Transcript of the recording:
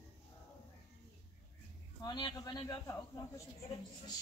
هانی قبنه بیا تا اکنون خوش.